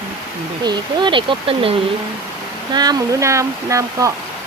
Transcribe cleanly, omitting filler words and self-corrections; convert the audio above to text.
นี่คือได้กบตัวหนึ่ง น้ำมึงดูน้ำ น้ำเกาะ